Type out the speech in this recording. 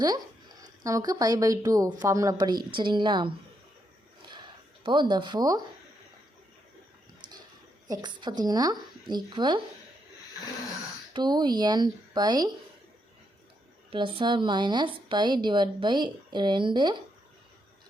நமக்கு by by two formula படி, சரிங்களா? இப்போது தேர்ஃபோர் எக்ஸ் பார்த்தீங்கன்னா equal two n pi plus or minus pi divide by ரெண்டு.